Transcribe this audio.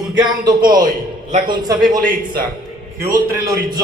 Divulgando poi la consapevolezza che oltre l'orizzonte.